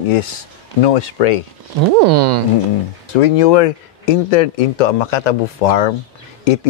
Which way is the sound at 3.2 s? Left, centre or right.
Left.